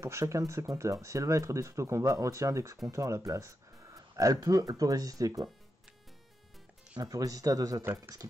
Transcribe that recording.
Pour chacun de ses compteurs. Si elle va être détruite au combat, retire un des compteurs à la place. Elle peut résister, quoi. Elle peut résister à deux attaques, ce qui